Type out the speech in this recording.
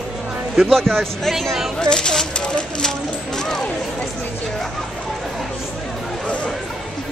Good luck, guys. Thank you. Nice to meet you.